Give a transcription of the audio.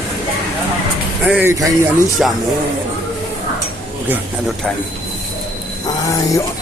အေးထိုင်ရလေးရှာမယ်။ Okay အဲ့လိုထိုင်အာယော။